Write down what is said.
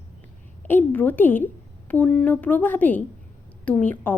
এই ব্রতের পুণ্য প্রভাবে তুমি।